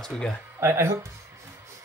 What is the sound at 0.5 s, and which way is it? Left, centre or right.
Speech, right.